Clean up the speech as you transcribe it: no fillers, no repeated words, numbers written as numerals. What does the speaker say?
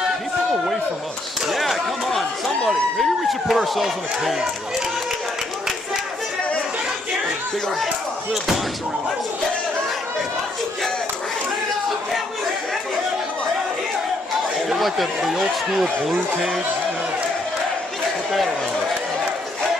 Keep them away from us. Yeah, come on, somebody. Maybe we should put ourselves in a cage. Big old clear box around us. Get like the old school blue cage, you know. Put that around us.